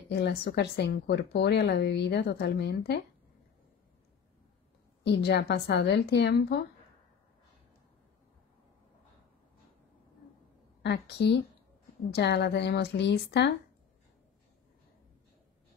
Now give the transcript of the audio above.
El azúcar se incorpore a la bebida totalmente. Y ya pasado el tiempo, aquí ya la tenemos lista.